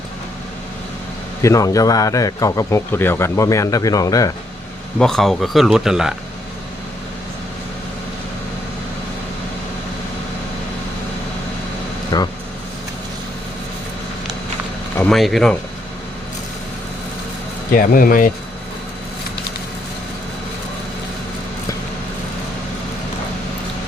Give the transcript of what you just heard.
พี่น้องอย่าว่าได้อ9กับ6ตัวเดียวกันบ่แม่นเด้อพี่น้องเด้อ บ่เข้าก็คือหลุดนั่นล่ะ เอา ไม่พี่น้อง แก้มือไหม